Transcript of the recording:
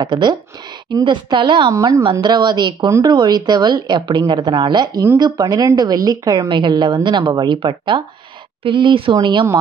நடக்குது. இந்த ஸ்தல அம்மன் மந்திரவாதியை கொன்று ஒழித்தவள் அப்படிங்கிறதுனால இங்கு 12 வெள்ளிக்கிழமைகளில் வந்து நம்ம வழிபட்டால் பில்லி சூனியம்.